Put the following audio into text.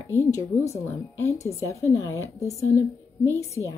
In Jerusalem, and to Zephaniah the son of Maaseiah.